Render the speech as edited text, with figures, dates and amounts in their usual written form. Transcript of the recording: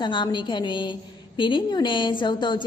15 မိနစ်ခန့်တွင် ဘီလင်းမြို့နယ် ဇုံသုတ်